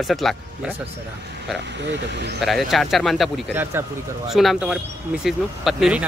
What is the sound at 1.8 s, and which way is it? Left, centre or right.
Speech, right.